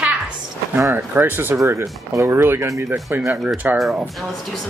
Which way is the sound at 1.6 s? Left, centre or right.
Right.